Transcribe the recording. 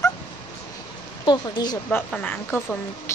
Both of these were bought by my uncle from